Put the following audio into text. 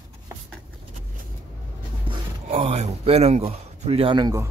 아유, 빼는 거, 분리하는 거.